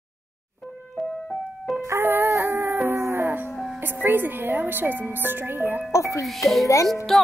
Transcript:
Ah, it's freezing here. I wish I was in Australia. Off we go then. Stop.